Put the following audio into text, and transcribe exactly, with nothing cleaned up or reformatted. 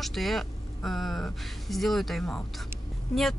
Что я э, сделаю тайм-аут. Нет.